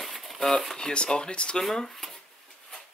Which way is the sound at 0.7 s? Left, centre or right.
Left.